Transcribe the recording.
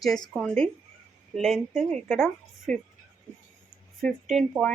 చేసుకోండి. లెంత్ ఇక్కడ 15.